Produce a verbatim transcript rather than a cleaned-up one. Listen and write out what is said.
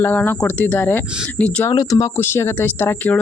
ಕೊಡ್ತಿದ್ದಾರೆ. ನಿಜವಾಗ್ಲೂ ತುಂಬ ಖುಷಿ ಆಗುತ್ತೆ ಈ ಥರ ಕೇಳೋ.